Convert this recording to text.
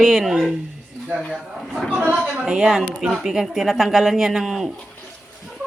Ayan, pinipigang tinatanggalan niya ng.